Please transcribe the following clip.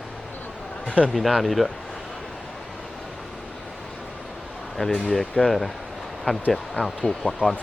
มีหน้านี้ด้วย เอเลนเยเกอร์นะ1,700อ้าว ถูกกว่า Gone.